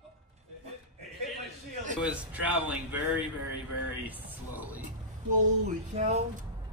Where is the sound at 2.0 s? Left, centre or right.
Centre.